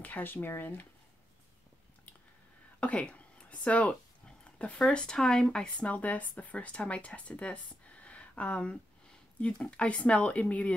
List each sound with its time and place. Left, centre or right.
0.0 s speech: left
2.8 s a sound: left
4.5 s speech: left
5.9 s speech: left